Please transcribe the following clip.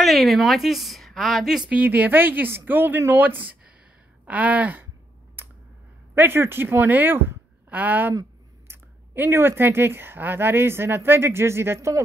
Hello, my mighties. This be the Vegas Golden Knights Retro 2.0 Indo Authentic. That is an authentic jersey that's not